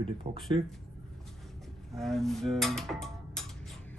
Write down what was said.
Epoxy, and.